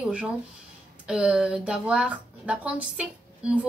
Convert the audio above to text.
Aux gens d'apprendre 5 nouveaux.